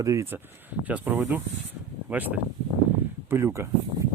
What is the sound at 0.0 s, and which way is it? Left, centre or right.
Speech, right.